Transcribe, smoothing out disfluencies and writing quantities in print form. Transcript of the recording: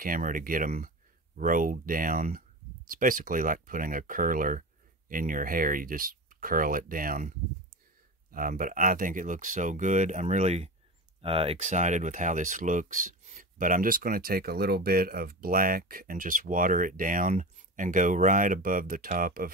camera to get them rolled down. It's basically like putting a curler in your hair. You just curl it down. But I think it looks so good. I'm really excited with how this looks. But I'm just going to take a little bit of black and just water it down and go right above the top of